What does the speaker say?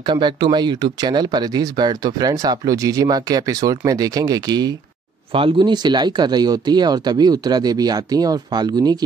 Welcome back to my YouTube channel Paridhi's bird. तो friends, आप लोग जीजी माँ के एपिसोड में देखेंगे कि फाल्गुनी सिलाई कर रही होती है और तभी उत्तरा देवी आती हैं और फाल्गुनी की।